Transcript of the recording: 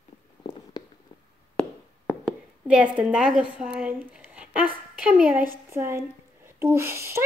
Wer ist denn da gefallen? Ach, kann mir recht sein. Du.